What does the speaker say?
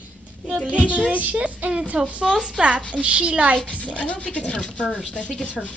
Little Pigalicious, and it's her first bath, and she likes it. I don't think it's her first. I think it's her